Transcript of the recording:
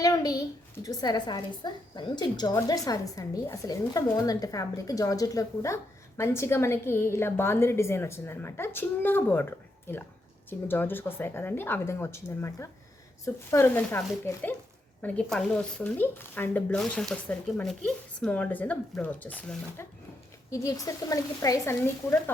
Hello అండి, ఇది చూసారా సారీస్? మంచి జార్జెట్ సారీస్ అండి. అసలు ఎంత బాగుందంటే ఫ్యాబ్రిక్ జార్జెట్లో కూడా మంచిగా మనకి ఇలా బాందిని డిజైన్ వచ్చిందనమాట. చిన్నగా బార్డర్ ఇలా చిన్న జార్జెట్స్కి వస్తాయి కదండి, ఆ విధంగా వచ్చిందనమాట. సూపర్ ఉందండి ఫ్యాబ్రిక్ అయితే. మనకి పళ్ళు వస్తుంది అండ్ బ్లౌజ్ వచ్చేసరికి మనకి small design blouse వచ్చేస్తుంది అనమాట. ఇది వచ్చేసరికి మనకి ప్రైస్ అన్నీ కూడా.